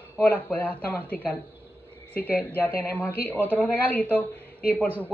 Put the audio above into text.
O las puedes hasta masticar. Así que ya tenemos aquí otro regalito y por supuesto.